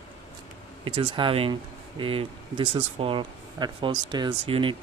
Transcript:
which is having a, this is for at first is unit.